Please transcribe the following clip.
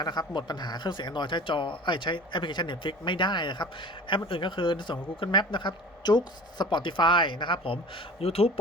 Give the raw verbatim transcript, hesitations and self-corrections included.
นะครับ หมดปัญหาเครื่องเสียง Android ใช้จอเอ้ยใช้แอปพลิเคชัน Netflix ไม่ได้นะครับ แอปอื่นๆก็คือในส่วนของ Google Maps นะครับ JOOX Spotify นะครับผม YouTube.